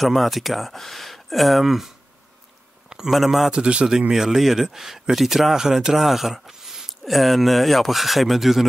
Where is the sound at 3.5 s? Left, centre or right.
Centre.